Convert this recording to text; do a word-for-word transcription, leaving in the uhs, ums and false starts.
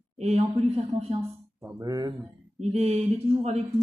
Et on peut lui faire confiance. Amen. Il est, il est toujours avec nous.